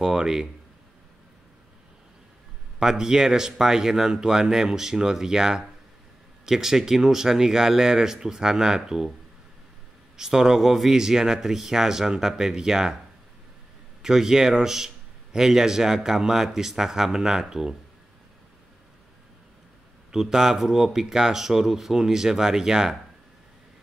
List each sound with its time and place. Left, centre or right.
0.0 s speech: centre
2.8 s speech: centre
10.1 s speech: centre
14.0 s speech: centre
20.1 s speech: centre